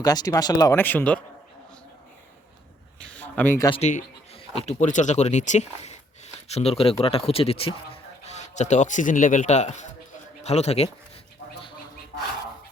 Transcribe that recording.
গাছটি মাশাআল্লাহ অনেক সুন্দর। আমি গাছটি একটু পরিচর্যা করে নিচ্ছি, সুন্দর করে গোড়াটা খুঁচে দিচ্ছি যাতে অক্সিজেন লেভেলটা ভালো থাকে।